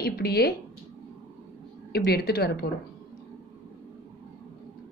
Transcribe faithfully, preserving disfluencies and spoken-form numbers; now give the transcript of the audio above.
இப்படியே இப்படி எடுத்துகிட்டு வர போகிறோம்.